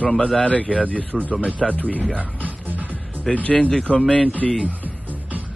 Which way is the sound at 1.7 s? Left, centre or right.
Left.